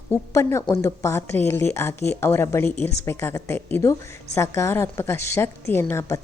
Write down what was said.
ಉಪ್ಪನ್ನು ಒಂದು ಪಾತ್ರೆಯಲ್ಲಿ ಹಾಕಿ ಅವರ ಬಳಿ ಇರಿಸಬೇಕಾಗತ್ತೆ. ಇದು ಸಕಾರಾತ್ಮಕ ಶಕ್ತಿಯನ್ನು.